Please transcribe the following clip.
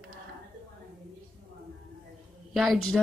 Yeah, it's done.